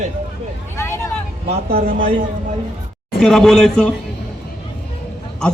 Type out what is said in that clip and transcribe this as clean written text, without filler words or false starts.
माता रमाई करा बोलायचं.